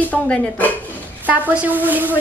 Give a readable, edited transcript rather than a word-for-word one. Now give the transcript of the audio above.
Itong ganito. Tapos yung huling-huli